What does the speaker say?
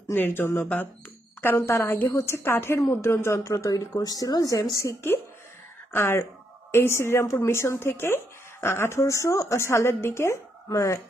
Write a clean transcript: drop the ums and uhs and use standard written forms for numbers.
জন্য, বা কারণ তার আগে হচ্ছে কাঠের মুদ্রণ যন্ত্র তৈরি করছিল জেমস হিকি। আর এই শ্রীরামপুর মিশন থেকেই 1800 সালের দিকে।